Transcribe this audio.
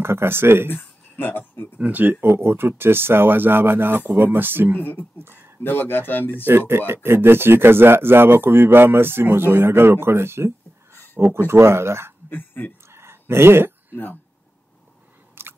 Nkakase nti otutte essaawa z'abanaakuba masimu. Ndaba gatandise okwaka. Eddakiika z'abakubi b'amasimu z'oyagala okukola ki? Okutwala. Naye.